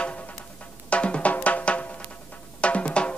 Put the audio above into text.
(no speech)